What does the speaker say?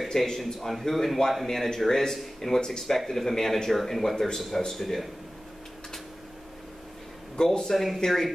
Expectations on who and what a manager is and what's expected of a manager and what they're supposed to do. Goal setting theory.